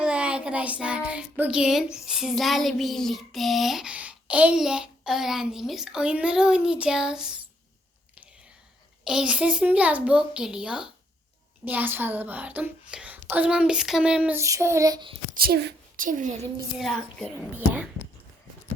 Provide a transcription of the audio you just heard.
Arkadaşlar, bugün sizlerle birlikte elle öğrendiğimiz oyunları oynayacağız. El sesim biraz boğuk geliyor. Biraz fazla bağırdım. O zaman biz kameramızı şöyle çevirelim bizi rahat görün diye.